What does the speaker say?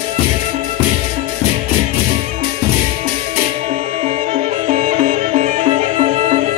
(no speech)